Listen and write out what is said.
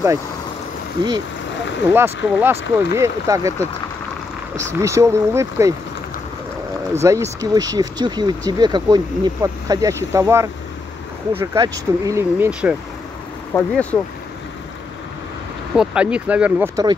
И ласково-ласково, так этот, с веселой улыбкой, заискивающий, втюхивает тебе какой-нибудь неподходящий товар, хуже качеством или меньше по весу. Вот о них, наверное, во второй.